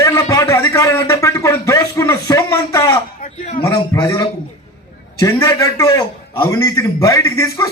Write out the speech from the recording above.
ఏళ్ల పాటు అధికారాన్ని అడ్డం పెట్టుకొని దోసుకున్న సొమ్మంతా మనం ప్రజలకు చెందేటట్టు అవినీతిని బయటికి తీసుకొస్తే.